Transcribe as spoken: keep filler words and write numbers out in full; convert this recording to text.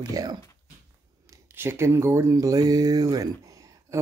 Yeah. Chicken Gordon Blue and